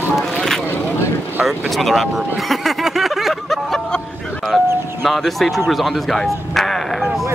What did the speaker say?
I ripped some of the wrapper. Nah, this state trooper is on this guy's ass.